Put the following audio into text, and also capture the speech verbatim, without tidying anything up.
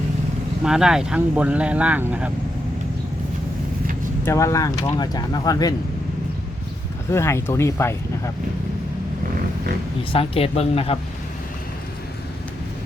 มาได้ทั้งบนและล่างนะครับ แต่ว่าล่างของอาจารย์นครเพ่น ก็คือให้ตัวนี้ไปนะครับ นี่สังเกตเบิ้งนะครับ